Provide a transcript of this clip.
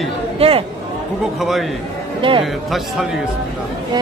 네. 구복 하와이 네. 예, 다시 살리겠습니다. 네.